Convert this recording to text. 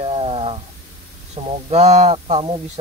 Ya, semoga kamu bisa.